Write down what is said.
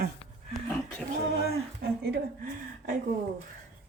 이리 와. 아이고.